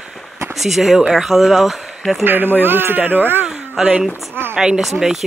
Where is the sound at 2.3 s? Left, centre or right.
Right.